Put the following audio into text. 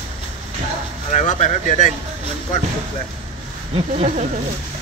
อะไรว่าไปแป๊บเดียวได้เงินก้อนปึกเลย